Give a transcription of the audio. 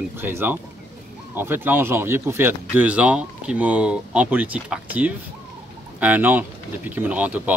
Prezan. Anfet, la, an zanvie, pou fer 2 an ki mo an politik aktiv, 1 an depi ki mo'nn rant o